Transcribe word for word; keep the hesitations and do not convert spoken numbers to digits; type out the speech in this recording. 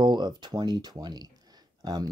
Of twenty twenty. Um,